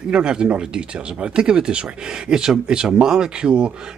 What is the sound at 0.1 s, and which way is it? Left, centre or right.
Speech, centre.